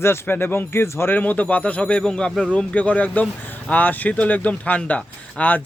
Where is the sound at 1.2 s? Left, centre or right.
Left.